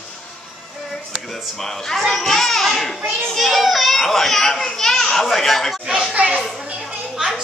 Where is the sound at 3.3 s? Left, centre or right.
Centre.